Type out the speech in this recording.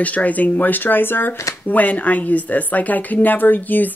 Moisturizing moisturizer when I use this. Like I could never use